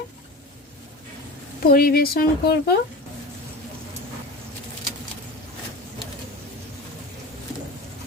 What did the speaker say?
পরিবেশন করব।